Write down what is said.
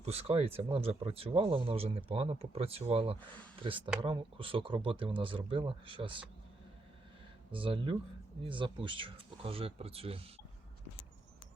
Пускається, вона вже працювала, вона вже непогано попрацювала. 300 грам, кусок роботи вона зробила. Зараз заллю і запущу, покажу, як працює.